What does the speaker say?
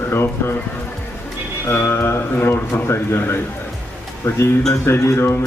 Doctor നിങ്ങളോട് സംസാരിക്കുകയുണ്ടായി. ഇപ്പോൾ ജീവിതശൈലി രോഗങ്ങൾ.